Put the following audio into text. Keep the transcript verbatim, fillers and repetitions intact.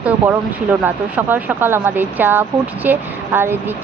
তো গরম ছিল না। তো সকাল সকাল আমাদের চা ফুটছে, আর এদিকে।